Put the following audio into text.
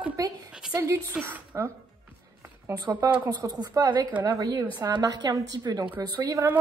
Couper celle du dessous, hein. Qu'on se retrouve pas avec, là, vous voyez, ça a marqué un petit peu. Donc, soyez vraiment